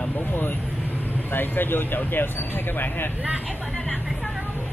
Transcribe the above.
40. Tại có vô chậu treo sẵn ha các bạn ha.